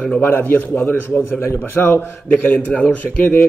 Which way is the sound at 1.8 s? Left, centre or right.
Left.